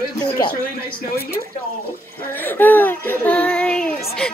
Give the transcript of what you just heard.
Here we go. It's really nice knowing you. All right. Eyes.